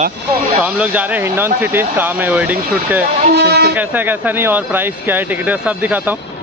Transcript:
तो हम लोग जा रहे हैं हिंडौन सिटी, काम है वेडिंग शूट के, कैसा है कैसा नहीं और प्राइस क्या है, टिकट सब दिखाता हूँ।